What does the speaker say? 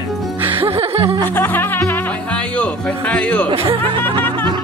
ຂ້ອຍໃຫ້ຢູ່ ຂ້ອຍໃຫ້ຢູ່.